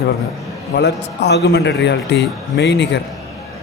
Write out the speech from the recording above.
பாருங்க, வளர்ச்சி augmented reality மெய்நிகர்.